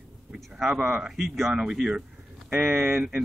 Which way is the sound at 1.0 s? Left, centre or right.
Centre.